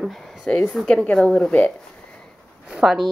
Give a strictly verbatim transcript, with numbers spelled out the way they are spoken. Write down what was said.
So this is gonna get a little bit funny.